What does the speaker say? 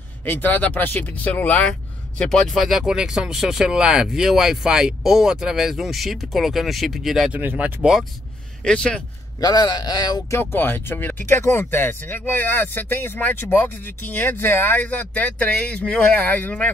Entrada para chip de celular. Você pode fazer a conexão do seu celular via Wi-Fi ou através de um chip, colocando o chip direto no Smart Box. Esse é, galera, é o que ocorre. Deixa eu ver. O que que acontece, né? Ah, você tem Smart Box de R$ 500 até R$ 3.000 no mercado.